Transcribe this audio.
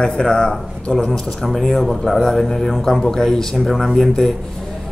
Agradecer a todos los nuestros que han venido, porque la verdad venir en un campo que hay siempre un ambiente.